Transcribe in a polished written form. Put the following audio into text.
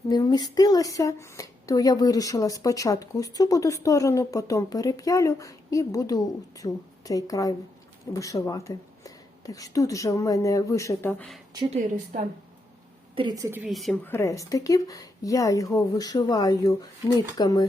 Не вмістилося, то я вирішила спочатку ось цю буду сторону, потім переп'ялю і буду цей край вишивати. Так що тут вже в мене вишито 438 хрестиків. Я його вишиваю нитками.